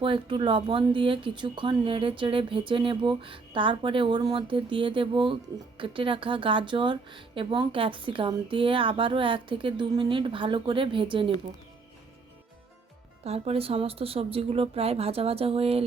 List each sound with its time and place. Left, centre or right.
0.0 s speech: right
13.2 s speech: right